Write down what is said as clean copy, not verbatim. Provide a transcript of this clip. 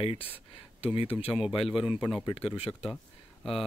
Lights तुम्ही तुमच्या मोबाईलवरून पण ऑपरेट करू शकता.